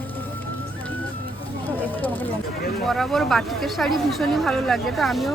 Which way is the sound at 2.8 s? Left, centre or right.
Centre.